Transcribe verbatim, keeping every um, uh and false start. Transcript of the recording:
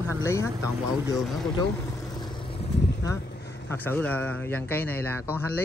Thanh lý hết toàn bộ vườn đó cô chú. Đó, thật sự là dàn cây này là con thanh lý.